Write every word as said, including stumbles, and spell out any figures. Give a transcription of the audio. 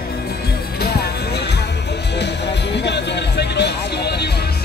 You guys are gonna take it old school on you.